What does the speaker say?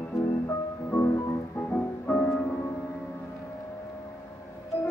(no speech)